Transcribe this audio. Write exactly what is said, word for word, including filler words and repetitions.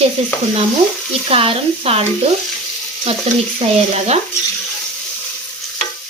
చేసేసుకుందాము. ఈ కారం సాల్ట్ మొత్తం మిక్స్ అయ్యేలాగా.